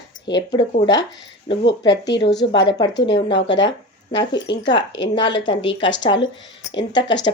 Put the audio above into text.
ఎప్పుడు కూడా నువ్వు ప్రతిరోజు బాధపడుతూనే ఉన్నావు కదా. నాకు ఇంకా ఎన్నాళ్ళు తండ్రి కష్టాలు, ఎంత కష్ట.